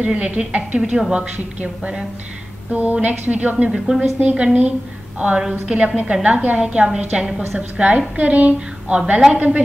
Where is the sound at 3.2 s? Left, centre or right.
Right.